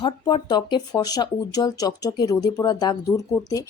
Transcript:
ঝটপট ত্বককে ফর্সা, উজ্জ্বল, চকচকে, রোদে পড়া দাগ দূর করতে।